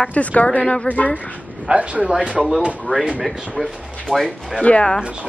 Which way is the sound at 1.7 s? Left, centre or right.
Right.